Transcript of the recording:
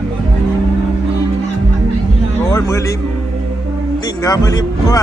โอ้ย มือลิฟนิ่งนะครับ มือลิฟเพราะว่า